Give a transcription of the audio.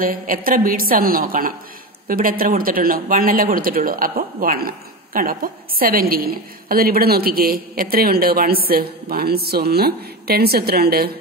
എത്ര ബീഡ്സ് ആണെന്ന് നോക്കണം. അപ്പൊ ഇവിടെ എത്ര കൊടുത്തിട്ടുണ്ട്? 1 അല്ലേ കൊടുത്തിട്ടുള്ളൂ. അപ്പോൾ 1 കണ്ടോ? അപ്പോൾ 17. അതുപോലെ ഇവിടെ നോക്കിക്കേ, എത്രയുണ്ട്? വൺസ് 1, ടെൻസ് എത്രയുണ്ട്?